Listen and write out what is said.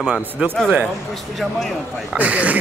Mano, se Deus quiser. Vamos pro estúdio amanhã, pai.